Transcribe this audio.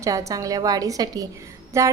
चांगल्या वाढीसाठी झाड.